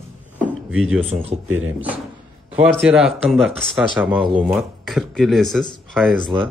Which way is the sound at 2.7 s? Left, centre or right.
Centre.